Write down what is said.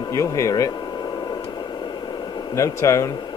You'll hear it. No tone.